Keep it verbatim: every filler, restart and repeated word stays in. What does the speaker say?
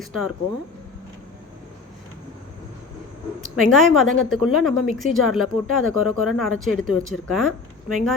டேஸ்ட்டாக இருக்கும். வெங்காயம் வதங்கத்துக்குள்ளே நம்ம மிக்சி ஜாரில் போட்டு அதை கொர கொரன்னு அரைச்சி எடுத்து வச்சுருக்கேன். வெங்காயம்.